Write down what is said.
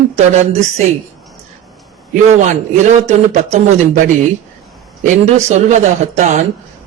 தொடர்ந்து செய். யோவான் 21:19 படி என்று சொல்வதாகத்தான்.